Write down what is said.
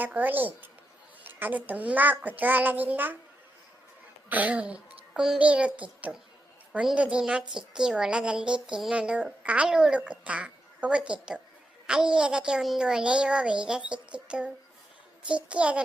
ಕೋಳಿ ಇತ್ತು. ಅದು ತುಂಬ ಕುತೂಹಲದಿಂದ ಕುಂಬಿರುತ್ತಿತ್ತು. ಒಂದು ದಿನ ಚಿಕ್ಕಿ ಹೊಲದಲ್ಲಿ ತಿನ್ನಲು ಕಾಳು ಹುಡುಕುತ್ತಾ ಹೋಗುತ್ತಿತ್ತು. ಅಲ್ಲಿ ಅದಕ್ಕೆ ಒಂದು ಹೊಳೆಯುವ ಬೀಜ ಸಿಕ್ಕಿತು. ಚಿಕ್ಕಿ ಅದನ್ನು.